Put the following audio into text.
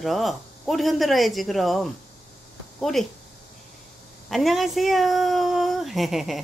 꼬리 흔들어야지 그럼. 꼬리. 안녕하세요.